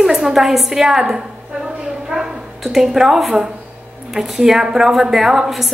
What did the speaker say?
Mas não tá resfriada? Mas eu tenho prova. Tu tem prova? Aqui é a prova dela, a professora.